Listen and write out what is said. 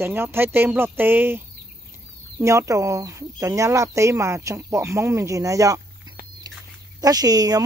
Cho nhau thấy tem lo tê nhau cho nhau la tê mà chẳng bỏ mong mình gì này vậy ta chỉ.